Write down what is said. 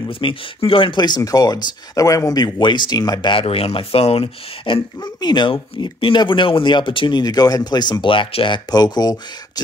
With me, you can go ahead and play some cards. That way I won't be wasting my battery on my phone. And, you know, you never know when the opportunity to go ahead and play some blackjack, poker.